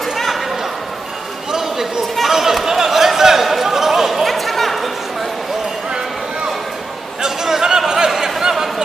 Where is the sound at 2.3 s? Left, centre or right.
Centre.